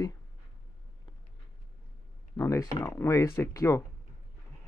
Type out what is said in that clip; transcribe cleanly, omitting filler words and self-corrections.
Não, não é esse não. Um é esse aqui, ó.